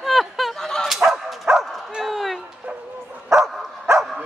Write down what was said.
Jaj.